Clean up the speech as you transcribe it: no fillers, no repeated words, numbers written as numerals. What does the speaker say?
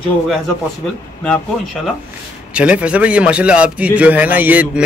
जो होगा as a possible मैं आपको इंशाल्लाह। चलें फैसल भाई, ये माशाल्लाह आपकी जो है ना ये।